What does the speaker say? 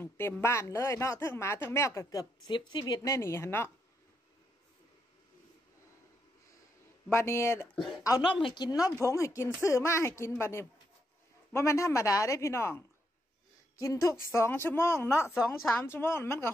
เต็มบ้านเลยเนาะ ทั้งหมาทั้งแมวก็เกือบ 10 ชีวิตในนี่หั่นเนาะ บัดนี้เอานมให้กิน นมผงให้กิน ซื้อมาให้กิน บัดนี้บ่แม่นธรรมดาเด้พี่น้อง กินทุก 2 ชั่วโมงเนาะ 2-3 ชั่วโมง มันก็